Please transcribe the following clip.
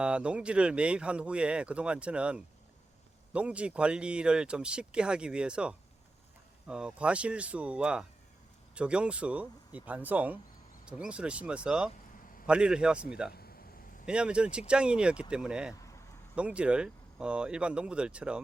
농지를 매입한 후에 그동안 저는 농지 관리를 좀 쉽게 하기 위해서 과실수와 조경수, 이 반송 조경수를 심어서 관리를 해왔습니다. 왜냐하면 저는 직장인이었기 때문에 농지를 일반 농부들처럼